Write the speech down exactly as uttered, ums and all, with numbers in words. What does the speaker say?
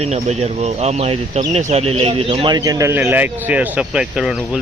બજાર ભાવ. આ માહિતી તમને સારી લાગી તો અમારી ચેનલને like, share, subscribe કરવાનું ભૂલ.